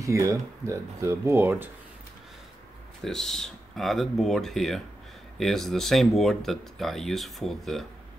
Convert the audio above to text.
Here that the board, this added board here, is the same board that I use for the